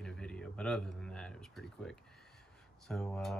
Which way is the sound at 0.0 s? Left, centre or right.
Centre.